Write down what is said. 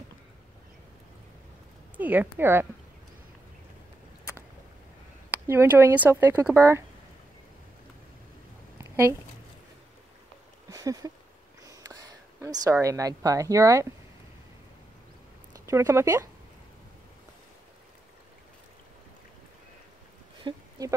Here you go, you're alright. You enjoying yourself there, Kookaburra? Hey. I'm sorry, Magpie. You alright? Do you want to come up here? You